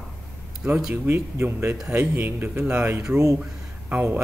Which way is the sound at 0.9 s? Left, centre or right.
Right.